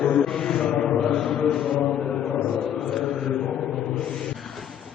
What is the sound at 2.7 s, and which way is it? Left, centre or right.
Chant, centre.